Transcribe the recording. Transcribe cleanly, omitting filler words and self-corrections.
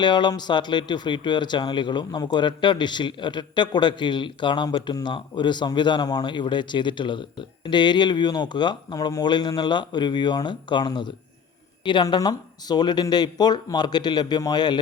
Malayalam satellite free to air ചാനലുകളും നമുക്ക് ഒരൊറ്റ ഡിഷിൽ, ഒരൊറ്റ കുടക്കീഴിൽ കാണാൻ പറ്റുന്ന ഒരു സംവിധാനമാണ് ഇവിടെ ചെയ്തിട്ടുള്ളത്. ഇതിന്റെ ഏരിയൽ വ്യൂ നോക്കുക. നമ്മുടെ മുകളിൽ നിന്നുള്ള ഒരു വ്യൂ ആണ് കാണുന്നത്. ഈ രണ്ടെണ്ണം സോളിഡിന്റെ ഇപ്പോൾ മാർക്കറ്റിൽ ലഭ്യമായ.